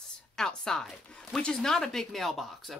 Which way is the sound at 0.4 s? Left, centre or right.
Centre.